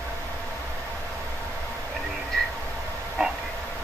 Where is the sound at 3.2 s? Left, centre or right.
Centre.